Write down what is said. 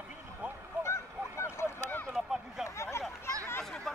Une fois, tu reçois le ballon de la part du gardien. Regarde.